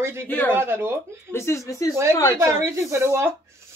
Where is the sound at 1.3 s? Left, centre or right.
Left.